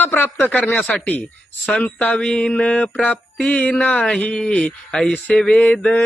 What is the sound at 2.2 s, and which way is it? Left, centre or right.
Mantra, centre.